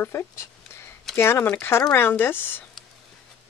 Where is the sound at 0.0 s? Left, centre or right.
Left.